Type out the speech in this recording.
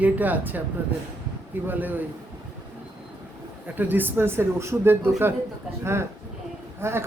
এটা আছে আপনাদের কি বলে ওই একটা ডিসপেন্সারি, ওষুধের দোকান। হ্যাঁ। হ্যাঁ।